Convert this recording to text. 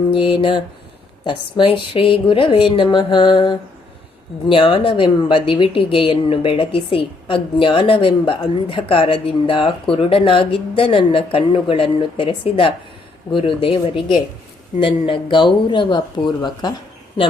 ಯೇನ ತಸ್ಮೈ ಶ್ರೀ ಗುರವೇ ನಮಃ. ಜ್ಞಾನವೆಂಬ ದಿವಿಟಿಗೆಯನ್ನು ಬೆಳಗಿಸಿ ಅಜ್ಞಾನವೆಂಬ ಅಂಧಕಾರದಿಂದ ಕುರುಡನಾಗಿದ್ದ ನನ್ನ ಕಣ್ಣುಗಳನ್ನು ತೆರೆಸಿದ ಗುರುದೇವರಿಗೆ ನನ್ನ ಗೌರವಪೂರ್ವಕ.